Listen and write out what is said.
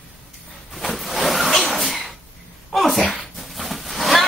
8. Almost there.